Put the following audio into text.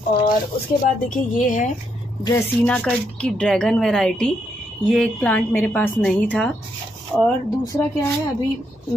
और उसके बाद देखिए ये है ड्रेसिना की ड्रैगन वैरायटी, ये एक प्लांट मेरे पास नहीं था। और दूसरा क्या है, अभी